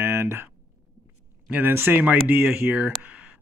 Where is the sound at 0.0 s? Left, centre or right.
Right.